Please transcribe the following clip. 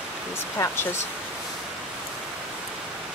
These pouches.